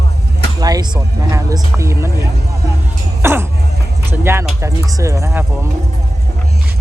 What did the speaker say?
ไลฟ์สดนะฮะหรือ stream นั่นเอง สัญญาณออกจากมิกเซอร์นะครับผม